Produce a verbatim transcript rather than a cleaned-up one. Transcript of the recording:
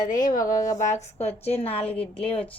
అది ఒక్కొక్క బాక్స్కి వచ్చి నాలుగు ఇడ్లీ వచ్చి.